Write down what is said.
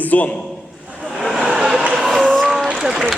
Зон.